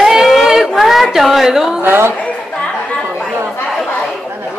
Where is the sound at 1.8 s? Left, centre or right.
Right.